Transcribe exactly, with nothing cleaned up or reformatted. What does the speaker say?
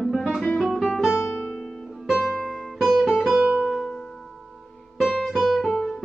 (no speech)